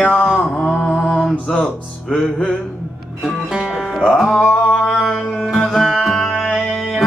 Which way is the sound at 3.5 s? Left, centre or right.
Centre.